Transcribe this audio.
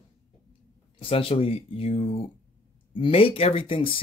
Essentially, you make everything